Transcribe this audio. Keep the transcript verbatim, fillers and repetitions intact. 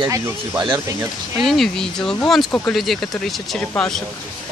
Я видел черепа, а Лерка нет. А я не видела. Вон сколько людей, которые ищут черепашек.